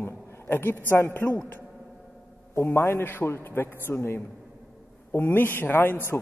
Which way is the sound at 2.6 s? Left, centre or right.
Left.